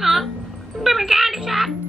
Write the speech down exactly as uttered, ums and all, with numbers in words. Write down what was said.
Baby candy shop.